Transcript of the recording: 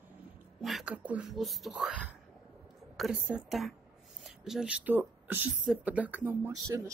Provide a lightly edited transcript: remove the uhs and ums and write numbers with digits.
Ой, какой воздух. Красота. Жаль, что шоссе под окном машины.